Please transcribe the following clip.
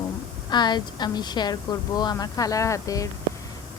আজ আমি শেয়ার করব আমার খালার হাতের।